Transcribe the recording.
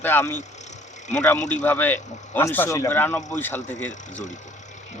আমি মোটামুটিভাবে 1992 সাল থেকে জড়িত।